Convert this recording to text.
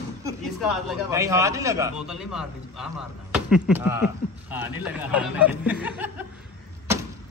इसका हाथ लगा। नहीं, हाथ नहीं लगा। बोतल नहीं मारनी, आ मारना। हाँ। हाँ, नहीं लगा, हाँ लगा।